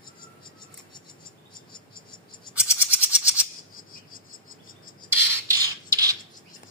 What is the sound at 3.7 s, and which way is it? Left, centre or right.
Cricket, left.